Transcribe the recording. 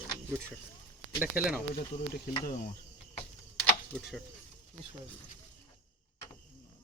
Good shot. এটা খেলে নাও। ওইটা তোর, ওইটা খেলতে হবে আমার। Good shot.